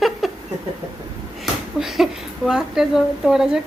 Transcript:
वाकट्या तोडायच्या.